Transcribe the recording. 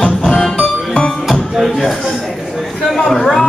Yes. Come on, bro.